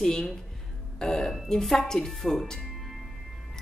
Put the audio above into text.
Infected food.